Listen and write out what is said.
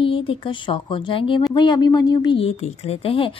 ये देखकर शॉक हो जाएंगे। वहीं अभिमन्यु भी ये देख लेते हैं।